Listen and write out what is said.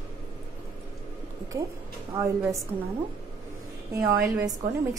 Okay, oil వేసుకున్నాను. ఈ oil వేసుకొని మిక్స్.